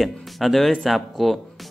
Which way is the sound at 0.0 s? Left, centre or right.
Centre.